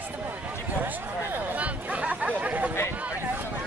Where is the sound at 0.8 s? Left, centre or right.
Right.